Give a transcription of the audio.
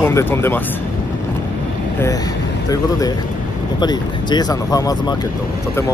で飛んでます。ということで、やっぱり JA さんのファーマーズマーケット、とても。